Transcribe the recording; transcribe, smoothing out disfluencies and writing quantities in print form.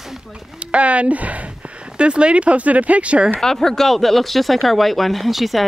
And this lady posted a picture of her goat that looks just like our white one. And she said,